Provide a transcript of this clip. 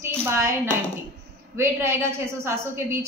By 90। Wait रहेगा 600-700 के बीच।